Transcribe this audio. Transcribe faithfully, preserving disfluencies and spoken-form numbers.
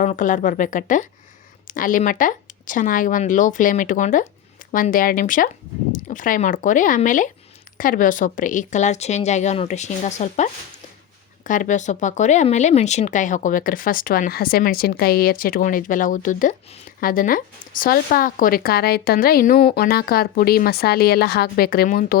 Colour ಬರ್ಬೇಕಟ್ಟ. ಅಲ್ಲಿ ಮಟ್ಟ ಚೆನ್ನಾಗಿ ಒಂದು ಲೋ ಫ್ಲೇಮ್ ಇಟ್ಕೊಂಡು ಒಂದು ಎರಡು ನಿಮಿಷ ಫ್ರೈ ಮಾಡ್ಕೋರಿ. ಆಮೇಲೆ ಕರಿಬೇವು ಸೊಪ್ಪು ರೀ. ಈ ಕಲರ್ ಚೇಂಜ್ ಆಗ್ಯಾವ ನೋಡಿರಿ ಶೇಂಗಾ, ಸ್ವಲ್ಪ ಕರಿಬೇವು ಸೊಪ್ಪು ಹಾಕೋರಿ. ಆಮೇಲೆ ಮೆಣ್ಸಿನ್ಕಾಯಿ ಹಾಕೋಬೇಕ್ರಿ. ಫಸ್ಟ್ ಒನ್ ಹಸಿ ಮೆಣ್ಸಿನ್ಕಾಯಿ ಹೆಚ್ಚಿಟ್ಕೊಂಡಿದ್ವಲ್ಲ ಉದ್ದುದ್ದು, ಅದನ್ನು ಸ್ವಲ್ಪ ಹಾಕೋರಿ. ಖಾರ ಇತ್ತಂದ್ರೆ ಇನ್ನೂ ಒಣ ಖಾರ ಪುಡಿ ಮಸಾಲೆ ಎಲ್ಲ ಹಾಕ್ಬೇಕ್ರಿ ಮುಂದೆ.